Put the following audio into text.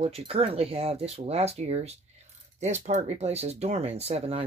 What you currently have, this will last years. This part replaces Dorman 79.